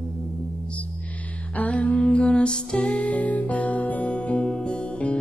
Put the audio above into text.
I'm gonna stand up.